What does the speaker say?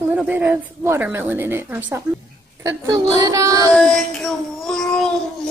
A little bit of watermelon in it or something. Put the lid on.